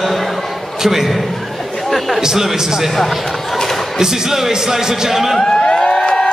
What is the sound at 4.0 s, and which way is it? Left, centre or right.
Speech, centre.